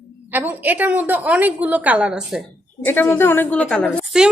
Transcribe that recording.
এবং এটার মধ্যে অনেকগুলো কালার আছে, এটার মধ্যে অনেকগুলো কালার সেম।